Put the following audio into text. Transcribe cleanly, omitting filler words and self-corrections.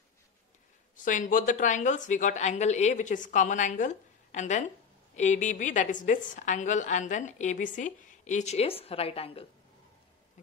So in both the triangles we got angle A, which is common angle, and then ADB, that is this angle, and then ABC, each is right angle.